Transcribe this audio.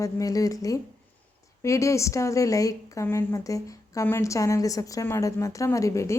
ಮೇಲೂ ಇರಲಿ. ವಿಡಿಯೋ ಇಷ್ಟ ಆದರೆ ಲೈಕ್, ಕಮೆಂಟ್ ಮತ್ತು ಚಾನಲ್ಗೆ ಸಬ್ಸ್ಕ್ರೈಬ್ ಮಾಡೋದು ಮಾತ್ರ ಮರಿಬೇಡಿ.